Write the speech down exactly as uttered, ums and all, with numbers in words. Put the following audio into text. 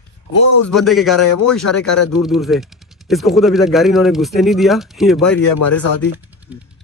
वो उस बंदे के घर है, वो इशारे कर रहा है दूर दूर से। इसको खुद अभी तक घर इन्होंने घुसने नहीं दिया, ये बाहर ही है हमारे साथ ही।